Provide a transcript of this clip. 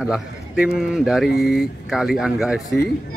Adalah tim dari Kaliangga FC.